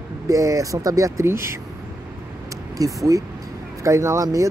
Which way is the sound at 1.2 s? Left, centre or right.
Right.